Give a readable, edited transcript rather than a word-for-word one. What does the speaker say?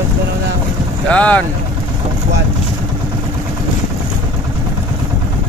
Yan.